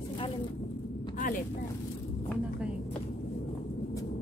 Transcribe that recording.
Alin? Alin? Una kayo.